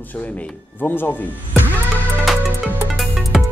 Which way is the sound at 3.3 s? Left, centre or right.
Centre.